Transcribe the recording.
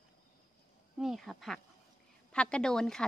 นี่ค่ะ ผักกระโดนค่ะ